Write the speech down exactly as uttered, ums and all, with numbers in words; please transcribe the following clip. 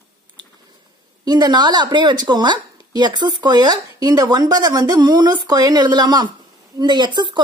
இந்த நாலு அப்படியே வச்சுக்கோங்க. எக்ஸ் ஸ்கொயர், இந்த ஒன்பதை வந்து மூணு ஸ்கொயர்னு எழுதலாமா? இந்த எக்ஸ்.